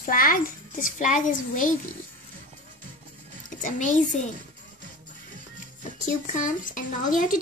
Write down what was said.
Flag. This flag is wavy. It's amazing. A cube comes and all you have to